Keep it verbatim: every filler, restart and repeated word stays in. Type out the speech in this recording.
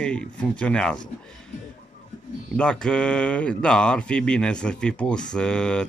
Funcționează. Dacă, da, ar fi bine să fi pus uh,